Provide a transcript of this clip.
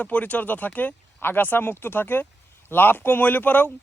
পরিচর্যা থাকে, আগাছা মুক্ত থাকে, লাভ কম হইলে পরেও।